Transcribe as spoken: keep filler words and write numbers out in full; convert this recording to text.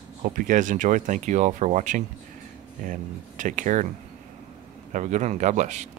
Hope you guys enjoy. Thank you all for watching, and take care and have a good one. God bless.